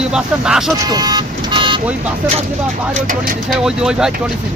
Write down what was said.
বাসটা না সত্ত্বেও ওই বাসে বাসে বা বাইরে ওই ট্রলি, সে ওই ভাই ট্রলি ছিল।